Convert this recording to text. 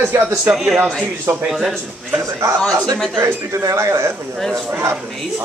Got this stuff at your house too, you just don't pay attention. I looked at Gray Street in there and I got an F in your ass. What happened?